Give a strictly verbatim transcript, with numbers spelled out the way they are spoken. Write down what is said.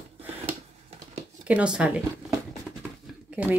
Que no sale. Que me